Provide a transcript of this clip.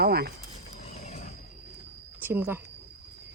เอาอ่ะ ชิมก่อน